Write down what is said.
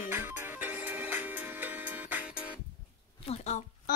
Oh.